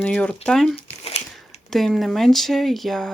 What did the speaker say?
New York Times. Тим не менше, я